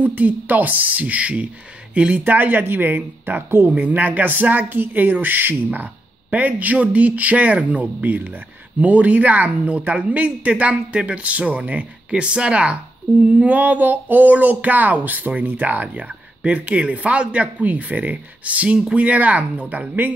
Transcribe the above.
Rifiuti tossici e l'Italia diventa come Nagasaki e Hiroshima, peggio di Chernobyl. Moriranno talmente tante persone che sarà un nuovo olocausto in Italia, perché le falde acquifere si inquineranno talmente.